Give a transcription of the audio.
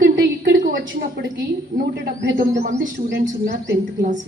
ఎందుకంటే ఇక్కడికి వచ్చినప్పటికీ 179 మంది స్టూడెంట్స్ ఉన్నారు 10th class.